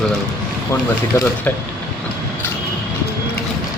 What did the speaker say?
ફોનમાંથી કરો થાય.